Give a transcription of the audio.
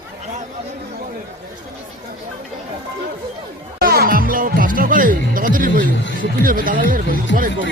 মামলা ও কাজটা করে তাড়াতাড়ি বই সুপ্রিম দালালের বই করে।